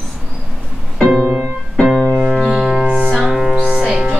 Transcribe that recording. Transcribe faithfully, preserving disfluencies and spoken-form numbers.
二三四。